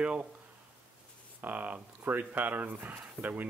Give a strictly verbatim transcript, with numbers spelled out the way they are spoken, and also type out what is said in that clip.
Uh, great pattern that we